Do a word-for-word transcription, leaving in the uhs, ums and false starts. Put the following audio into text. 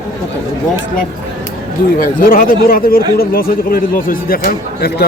কত দশ লাখ দুই ভাই। মোর হাতে মোর হাতে করে কোনটা লস হয়েছে, কোনটা এটা লস হয়েছে দেখান একটা।